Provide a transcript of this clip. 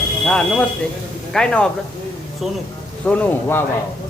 हां, नमस्ते. काय नाव आपलं? सोनू. सोनू, वा वा.